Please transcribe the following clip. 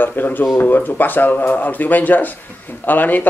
Després ens ho passa els diumenges a la nit.